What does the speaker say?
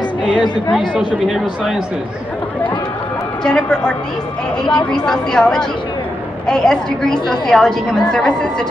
AS degree, Social Behavioral Sciences. Jennifer Ortiz, AA degree Sociology, AS degree Sociology Human Services.